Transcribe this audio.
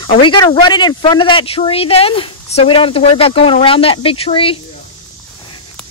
Are we going to run it in front of that tree then? So we don't have to worry about going around that big tree? Yeah.